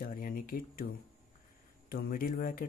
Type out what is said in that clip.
4 यानी कि 2। तो मिडिल ब्रैकेट।